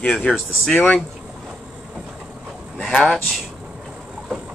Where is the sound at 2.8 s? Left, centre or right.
Centre.